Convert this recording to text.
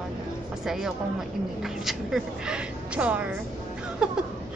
Kasi ayokong mainit. Char.